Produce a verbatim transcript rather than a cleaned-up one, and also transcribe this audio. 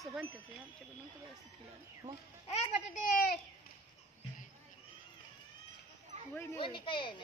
असं म्हणतात आमच्याकडे नव्हतं बाई असं फुलांना. मग ए बटाटे. वहिनी.